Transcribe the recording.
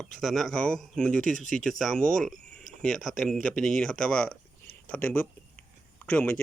สถานะเขามันอยู่ที่ 14.3 โวลต์เนี่ยถ้าเต็มจะเป็นอย่างนี้นะครับ แต่ว่า ถ้าเต็มปุ๊บ เครื่องมันจะ